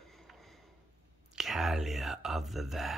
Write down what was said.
Calia of the